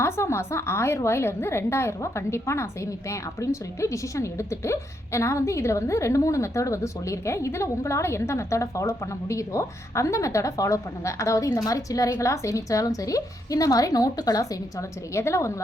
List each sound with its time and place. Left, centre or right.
0.0 s a woman's voice: left